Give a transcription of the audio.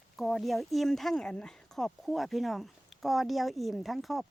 กอเดียวอิ่มทั้งอันครอบครัวพี่น้องกอเดียวอิ่มทั้งครอบ